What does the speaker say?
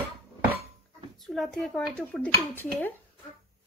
চুলা থেকে কড়াইটা উপর দিকে উঠিয়ে।